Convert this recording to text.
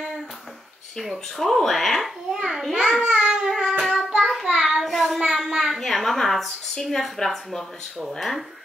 Siem op school, hè? Ja, mama, papa, mama. Ja, mama had Siem weggebracht vanmorgen naar school, hè?